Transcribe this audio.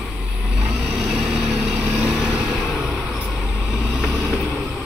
(no speech)